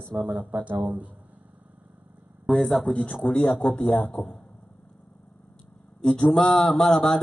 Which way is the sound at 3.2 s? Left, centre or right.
Left.